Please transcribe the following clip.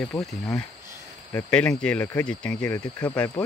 Puag tim no, lawv peb leeg ces lawv khawb ceev ceev ces lawv twb khawb pais puag.